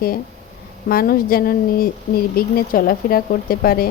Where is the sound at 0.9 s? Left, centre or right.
Left.